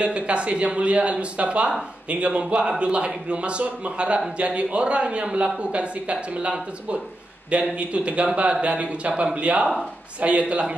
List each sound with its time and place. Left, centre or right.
0.0 s speech: right